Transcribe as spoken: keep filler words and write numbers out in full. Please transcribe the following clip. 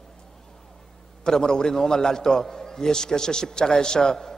그러므로 우리는 오늘날도 예수께서 십자가에서